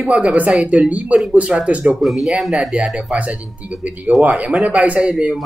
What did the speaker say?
Pun agak besar, iaitu 5120 mAh dan dia ada fast charging 33 watt. Yang mana bagi saya dia memang